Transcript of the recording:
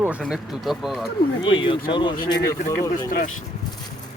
Морожених тут багато. Ні, отморожені, не Електрики отморожені. безстрашні.